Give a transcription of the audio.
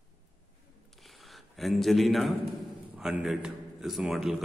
Angelina 100 इस model का।